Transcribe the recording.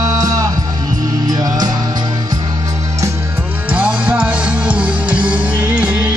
Bahagia hamba kunjungi.